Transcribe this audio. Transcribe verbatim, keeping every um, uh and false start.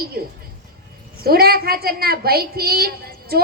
ગયું. સુરા ખાચરના ભયથી.